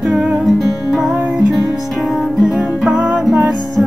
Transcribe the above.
Girl, my dream standing by my side.